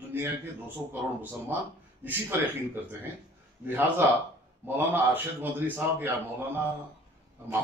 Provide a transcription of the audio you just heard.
दुनिया के 200 करोड़ मुसलमान इसी पर यकीन करते हैं। लिहाजा मौलाना अरशद मदनी साहब या मौलाना।